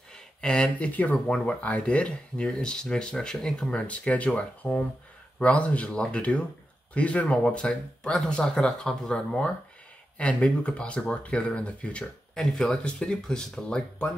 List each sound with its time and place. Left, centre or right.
0.1 s speech: centre